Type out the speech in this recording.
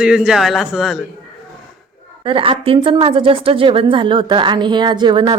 येऊन जेवायला असं झालं. तर आत्तींचं आणि माझं जस्ट जेवण झालं होतं आणि हे जेवण.